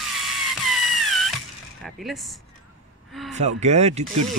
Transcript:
Fabulous. Felt good, good.